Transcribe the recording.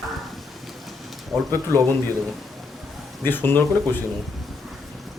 অল্প একটু লবণ দিয়ে দেবো, দিয়ে সুন্দর করে কষিয়ে নেবো।